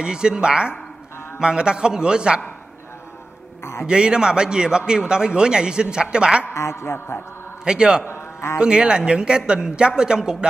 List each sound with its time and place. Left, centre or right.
0.0 s a man's voice: centre
3.8 s a man's voice: centre
6.5 s a man's voice: left
7.6 s a man's voice: centre
8.0 s a sound: left
8.5 s a man's voice: centre